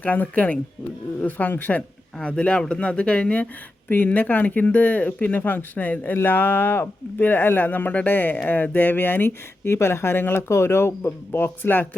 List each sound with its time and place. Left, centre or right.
0.0 s speech: left
2.1 s speech: centre
3.8 s speech: left